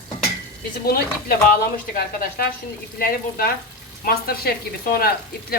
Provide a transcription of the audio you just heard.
Biz bunu iple bağlamıştık arkadaşlar. Şimdi ipleri burada MasterChef gibi sonra iple.